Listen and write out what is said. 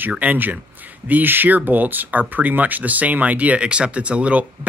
Your engine. These shear bolts are pretty much the same idea, except it's a little